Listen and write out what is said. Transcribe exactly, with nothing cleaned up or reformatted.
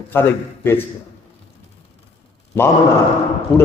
கதை பேசுகிறார். மாமனார் கூட.